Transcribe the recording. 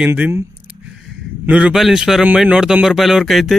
100 రూపాయల నుంచి ప్రారంభమై 190 రూపాయల వరకు అయితే.